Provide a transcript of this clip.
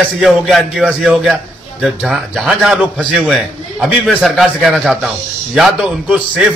से ये हो गया, इनकी वजह से ये हो गया। जब जहां जहां जहां लोग फंसे हुए हैं, अभी मैं सरकार से कहना चाहता हूं, या तो उनको सेफ।